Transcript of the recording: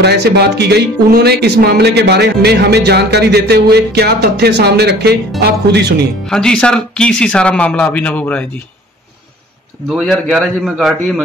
राय से बात की गई। उन्होंने इस मामले के बारे में हमें जानकारी देते हुए क्या तथ्य सामने रखे, आप खुद ही सुनिए। हाँ जी सर, की सी सारा मामला अभिनव ओबराय जी? 2011 ਚ ਮੈਂ ਆਰਟੀਆਈ।